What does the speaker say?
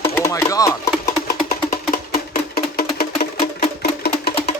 Oh my God.